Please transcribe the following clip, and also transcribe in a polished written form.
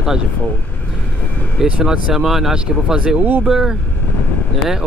Tá de folga. Esse final de semana acho que eu vou fazer Uber, né?